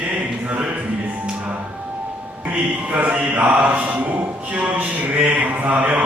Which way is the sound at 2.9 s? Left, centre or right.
Right.